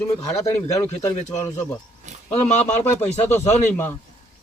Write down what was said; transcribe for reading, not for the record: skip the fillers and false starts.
મેં 3.5 વીઘાનું ખેતર વેચવાનું છે બસ. અને માં, મારા પાસે પૈસા તો છે નહીં માં.